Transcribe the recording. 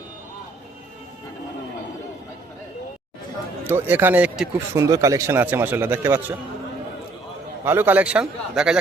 তো এখানে একটি খুব সুন্দর কালেকশন আছে মাশাআল্লাহ, দেখতে পাচ্ছ ভালো কালেকশন। দেখা যাক।